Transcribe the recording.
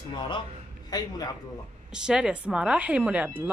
سماره، حي مولاي عبد الله. شارع سماره، حي مولاي عبد الله.